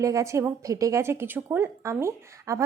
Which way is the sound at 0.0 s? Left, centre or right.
Centre.